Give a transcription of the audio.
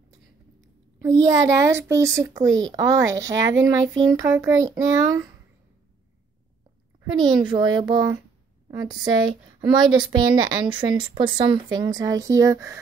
Yeah, that is basically all I have in my theme park right now. Pretty enjoyable, I'd say. I might expand the entrance, put some things out here.